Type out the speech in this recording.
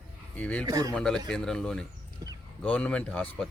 ఈ వేల్పూర్ మండల కేంద్రంలోని గవర్నమెంట్ ఆసుపత్రి.